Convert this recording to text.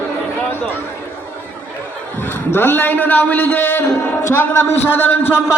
Dhalla union Awami লীগের সংগ্রামী সাধারণ সম্পাদক।